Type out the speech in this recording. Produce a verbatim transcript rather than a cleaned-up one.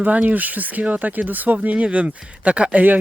Już wszystkiego takie dosłownie, nie wiem, taka A I.